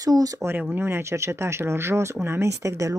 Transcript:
Sus, o reuniune a cercetașilor, jos, un amestec de